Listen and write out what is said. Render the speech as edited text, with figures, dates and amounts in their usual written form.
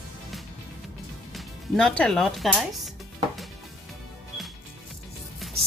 Not a lot, guys.